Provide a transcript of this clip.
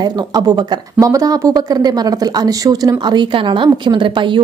അബൂബക്കർ. മമത അബൂബക്കറിന്റെ മരണത്തിൽ അനുശോചനം അറിയിക്കാനാണ് മുഖ്യമന്ത്രി.